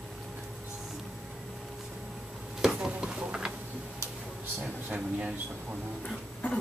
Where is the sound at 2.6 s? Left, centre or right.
Centre.